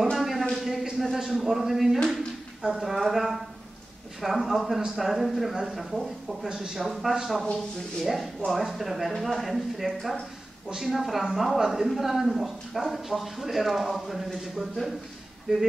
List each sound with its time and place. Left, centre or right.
0.0 s a sound: centre
0.9 s speech: centre
15.5 s speech: centre